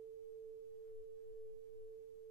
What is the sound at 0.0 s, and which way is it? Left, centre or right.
Tuning fork, right.